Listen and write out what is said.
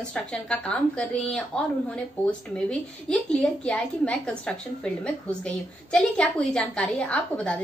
Construction का काम कर रही हैं और उन्होंने पोस्ट में भी ये क्लियर किया है कि मैं कंस्ट्रक्शन फील्ड में घुस गई हूँ। चलिए क्या पूरी जानकारी है आपको बता।